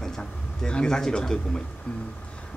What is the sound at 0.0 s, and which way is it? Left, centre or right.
Speech, centre.